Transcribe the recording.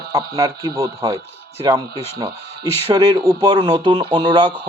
আপনার কি বোধ হয়? শ্রীরামকৃষ্ণ, ঈশ্বরের উপর নতুন অনুরাগ।